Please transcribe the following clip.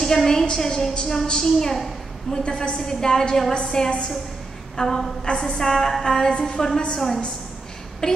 Antigamente a gente não tinha muita facilidade ao acessar as informações.